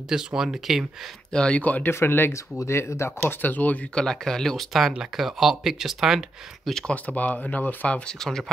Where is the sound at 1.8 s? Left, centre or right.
Left.